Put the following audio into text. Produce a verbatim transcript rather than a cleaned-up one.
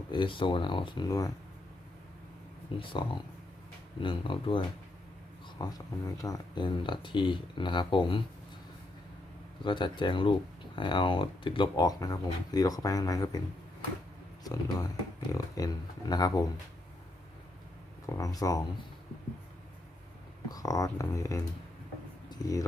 A ศูนย์เอาส่วนด้วยสองหนึ่งเอาด้วย cos omega n t นะครับผม ก็จัดแจงรูปให้เอาติดลบออกนะครับผมติดลบเข้าไปข้างในก็เป็นส่วนด้วย mu n นะครับผมกำลังสอง cos w n t.